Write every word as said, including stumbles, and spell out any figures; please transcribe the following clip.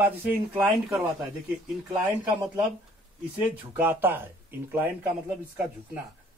बाद इसे इंक्लाइंड करवाता है। देखिए इंक्लाइंड का मतलब इसे झुकाता है, इंक्लाइंड का मतलब इसका झुकना।